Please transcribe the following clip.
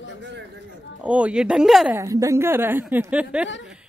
ओ ये डंगर है, डंगर है।